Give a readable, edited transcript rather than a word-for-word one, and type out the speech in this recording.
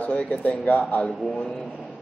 De que tenga algún